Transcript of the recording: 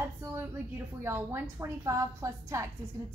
Absolutely beautiful, y'all. $125 plus tax is going to